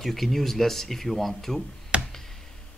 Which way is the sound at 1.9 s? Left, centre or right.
Right.